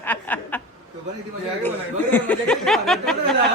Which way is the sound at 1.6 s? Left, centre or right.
Centre.